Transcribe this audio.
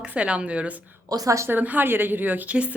Selamlıyoruz. O saçların her yere giriyor. Kes.